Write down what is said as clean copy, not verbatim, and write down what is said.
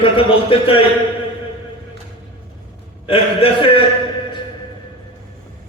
কথা বলতে চাই, এক দেশে।